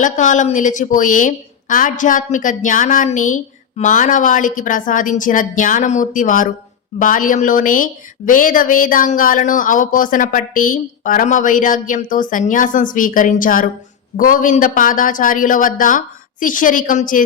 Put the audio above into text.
కలకాలం నిలిచిపోయే ఆధ్యాత్మిక జ్ఞానాన్ని మానవాళికి ప్రసాదించిన జ్ఞానమూర్తి వారు. బాల్యంలోనే వేద వేదాంగాలను అవపోసన పట్టి పరమ వైరాగ్యంతో సన్యాసం స్వీకరించారు. గోవింద పాదాచార్యుల వద్ద శిష్యరికం.